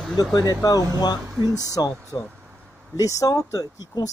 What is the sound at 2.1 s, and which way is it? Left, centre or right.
Speech, left.